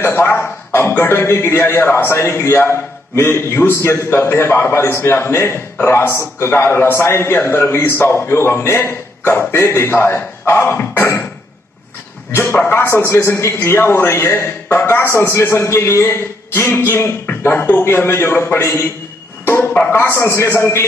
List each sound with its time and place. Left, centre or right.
0.0 s a man's voice: left
12.3 s a man's voice: left
19.4 s a sound: left
19.9 s a man's voice: left